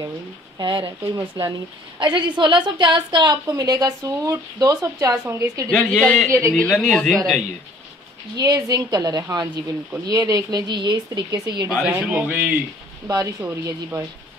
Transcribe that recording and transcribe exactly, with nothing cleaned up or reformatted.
खैर है, कोई मसला नहीं है। अच्छा जी, सोलह सौ पचास का आपको मिलेगा सूट, दो सौ पचास होंगे इसके। यार ये नीला नहीं है, जिंक है ये। ये जिंक कलर है, हाँ जी बिल्कुल। ये देख लें जी, ये इस तरीके से ये डिजाइन हो गई। बारिश हो रही है जी बाहर।